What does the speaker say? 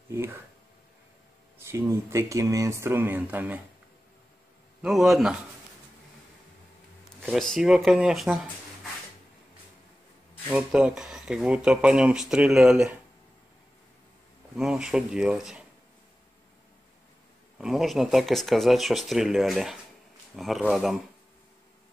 Их чинить такими инструментами. Ну ладно. Красиво, конечно. Вот так, как будто по нем стреляли. Ну, что делать? Можно так и сказать, что стреляли градом.